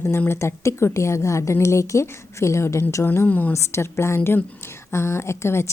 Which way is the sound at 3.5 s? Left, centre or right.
Left.